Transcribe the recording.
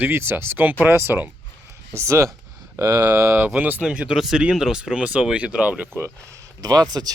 Дивіться, з компресором, з виносним гідроциліндром, з примусовою гідравлікою. 20.